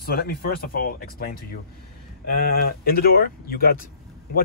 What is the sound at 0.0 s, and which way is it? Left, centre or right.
Speech, left.